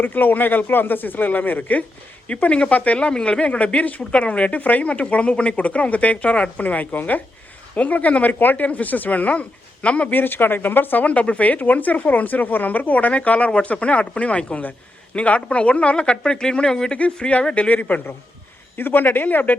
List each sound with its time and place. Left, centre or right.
0.0 s speech: left
2.2 s speech: left
3.1 s speech: centre
10.1 s speech: left
11.0 s speech: left
17.0 s speech: left
18.8 s speech: left